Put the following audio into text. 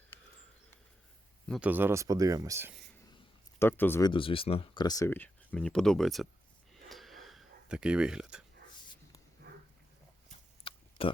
Ну то зараз подивимось. Так то з виду, звісно, красивий. Мені подобається такий вигляд. Так.